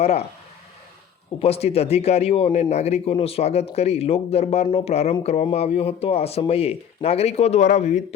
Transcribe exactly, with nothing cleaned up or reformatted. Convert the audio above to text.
ઉપસ્થિત અધિકારીઓ અને નાગરિકોનું સ્વાગત કરી લોક દરબારનો પ્રારંભ કરવામાં આવ્યો હતો. આ સમયે નાગરિકો દ્વારા વિવિધ.